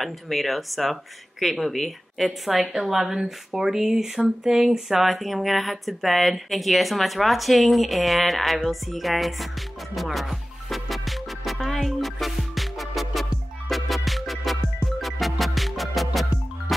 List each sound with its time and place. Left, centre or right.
0.0 s a woman's voice: centre
8.6 s music: centre